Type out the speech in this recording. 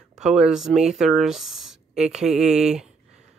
Poas Mathers, aka.